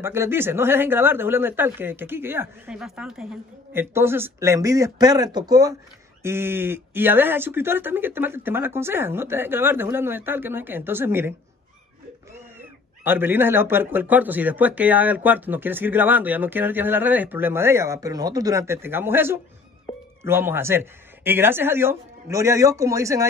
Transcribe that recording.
¿Para qué les dice? No se dejen grabar de Julián de tal, que aquí, que ya. Hay bastante gente. Entonces, la envidia es perra en Tocoa. Y a veces hay suscriptores también que te mal aconsejan. No te dejen grabar de Julián de tal, que no sé qué. Entonces, miren, a Orbelina se le va a pegar con el cuarto. Si después que ella haga el cuarto no quiere seguir grabando, ya no quiere retirarse de las redes, es problema de ella, ¿va? Pero nosotros durante tengamos eso, lo vamos a hacer. Y gracias a Dios, gloria a Dios, como dicen ahí.